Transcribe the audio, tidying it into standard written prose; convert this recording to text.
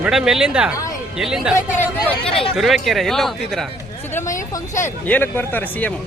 Madam, ಎಲ್ಲಿಂದ? ಎಲ್ಲಿಂದ? ತುರುವೇಕೆರೆ. ಎಲ್ಲಿ ಹೋಗ್ತಿದ್ರಾ? ಸಿದ್ದರಾಮಯ್ಯ ಫಂಕ್ಷನ್. ಏನಕ್ಕೆ ಬರ್ತಾರೆ ಸಿಎಂ?